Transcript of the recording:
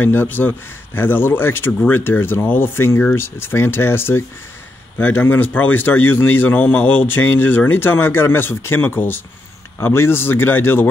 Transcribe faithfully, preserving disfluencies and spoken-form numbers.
Up so they have that little extra grit there. It's in all the fingers. It's fantastic. In fact, I'm gonna probably start using these on all my oil changes or anytime I've gotta mess with chemicals. I believe this is a good idea to